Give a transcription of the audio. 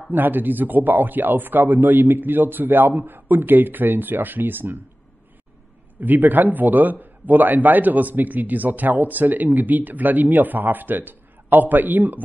Hatte diese Gruppe auch die Aufgabe, neue Mitglieder zu werben und Geldquellen zu erschließen. Wie bekannt wurde, wurde ein weiteres Mitglied dieser Terrorzelle im Gebiet Wladimir verhaftet. Auch bei ihm